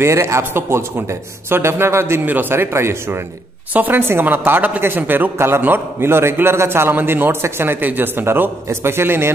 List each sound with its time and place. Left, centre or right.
0.0 s a man's voice: right